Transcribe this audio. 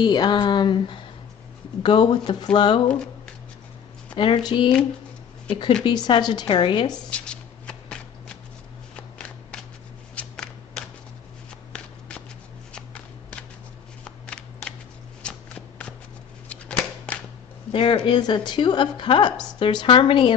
Go with the flow energy. It could be Sagittarius. There is a Two of Cups. There's harmony.